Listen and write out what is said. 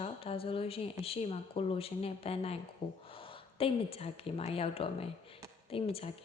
ဒါဆိုလို့ရှိရင်အရှေ့မှာကိုလိုချင်တဲ့ပန်းတိုင်ကိုသိပ်မကြာခင်မှာရောက်တော့မယ်သိပ်မကြာခင်။